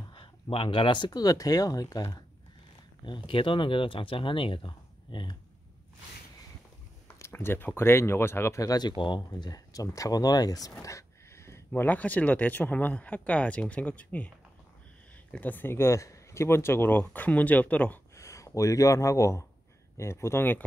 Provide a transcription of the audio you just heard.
뭐 안 갈았을 것 같아요. 그러니까 궤도는 그래도 짱짱하네, 얘도. 예. 이제 포크레인 요거 작업해 가지고 이제 좀 타고 놀아야겠습니다. 뭐 라카실로 대충 한번 할까 지금 생각 중이에요. 일단 이거 기본적으로 큰 문제 없도록 오일 교환하고, 예, 부동액.